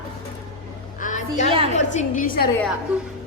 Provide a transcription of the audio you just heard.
കുറച്ച് ഇംഗ്ലീഷ് അറിയാം.